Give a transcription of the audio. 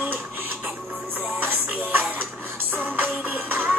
And ones that are scared. So baby, I.